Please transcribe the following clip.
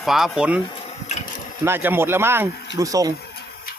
ฟ้าฝน น่าจะหมดแล้วมั้งดูทรง